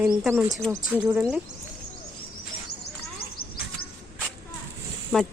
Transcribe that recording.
ఎంత మంచిగా వచ్చింది చూడండి. మట్టి.